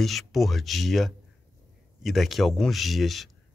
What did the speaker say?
Por dia e daqui a alguns dias.